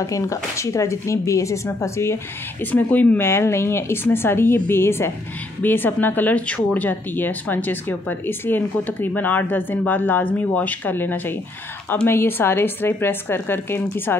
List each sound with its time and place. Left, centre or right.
0.0 s speech: left
2.6 s speech: left
3.3 s speech: left